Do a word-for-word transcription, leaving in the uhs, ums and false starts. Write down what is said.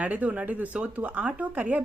ನಡೆದು ನಡೆದು ಸೋತು ಆಟೋ ಕರೆಯ.